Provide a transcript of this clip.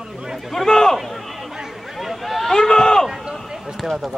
¡Turbo! ¡Turbo! Este va a tocar.